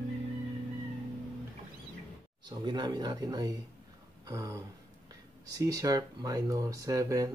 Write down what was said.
So, ang ginamit natin ay C sharp minor 7.